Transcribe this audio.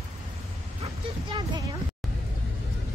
탁주짜네요.